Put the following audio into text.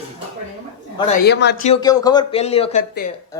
પણ એમાં થયું કેવું ખબર, પહેલી વખત તે.